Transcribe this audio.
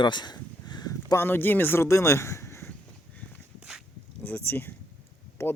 Раз. Пану Дімі з родиною за ці.